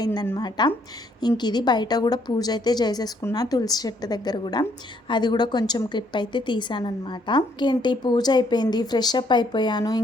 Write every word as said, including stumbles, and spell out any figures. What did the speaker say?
అయిందనమాట. ఇంక ఇది బయట కూడా పూజ అయితే చేసేసుకున్నా, తులసి చెట్టు దగ్గర కూడా, అది కూడా కొంచెం క్లిప్ అయితే తీసానమాట. ఇంకేంటి, పూజ అయిపోయింది, ఫ్రెష్ అప్ అయిపోయాను.